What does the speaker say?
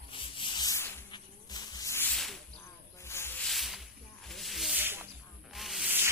ฝึกอ่านบ่อยๆ ย่าอาชิยังอ่านได้เลย